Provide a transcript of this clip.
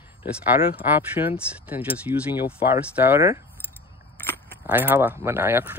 There's other options than just using your fire starter. When I actually